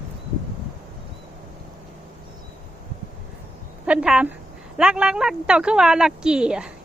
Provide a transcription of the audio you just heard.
เพิ่นถามลักลักลักเจ้าคือว่าลักกี้อะ